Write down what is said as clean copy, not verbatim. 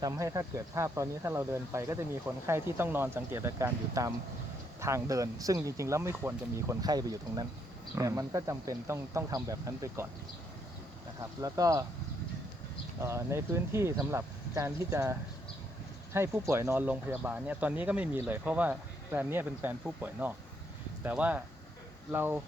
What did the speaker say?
ทำให้ถ้าเกิดภาพตอนนี้ถ้าเราเดินไปก็จะมีคนไข้ที่ต้องนอนสังเกตอาการอยู่ตาม ทางเดิน ซึ่งจริงๆแล้วไม่ควรจะมีคนไข้ไปอยู่ตรงนั้น แต่มันก็จำเป็นต้องทำแบบนั้นไปก่อน นะครับ แล้วก็ ในพื้นที่สำหรับการที่จะ ให้ผู้ป่วยนอนโรงพยาบาลเนี่ยตอนนี้ก็ไม่มีเลย เพราะว่าแปลนนี้เป็นแปลนผู้ป่วยนอก แต่ว่า เรา